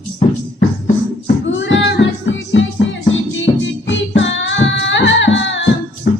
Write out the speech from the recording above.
گراں ہس کے شہیدی دتی پا۔